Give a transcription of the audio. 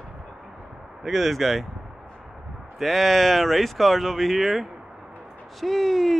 Look at this guy. Damn, race cars over here. Sheesh.